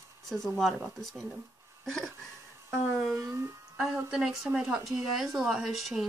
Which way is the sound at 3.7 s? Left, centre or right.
Centre.